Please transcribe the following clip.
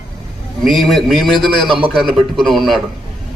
మీ మీదనే నమ్మకాన్ని పెట్టుకుని ఉన్నాడు.